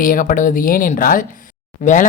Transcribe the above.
இயக்கப்படுவது ஏனென்றால்.